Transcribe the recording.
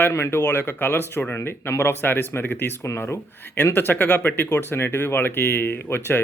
Requirement వాళ్ళ యొక్క colours చూడండి, నెంబర్ ఆఫ్ శారీస్ మీదకి తీసుకున్నారు. ఎంత చక్కగా పెట్టికోట్స్ అనేటివి వాళ్ళకి వచ్చాయి.